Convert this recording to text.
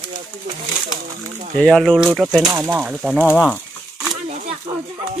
Ces yog lug lug rau pem no mas, lug tom no mas.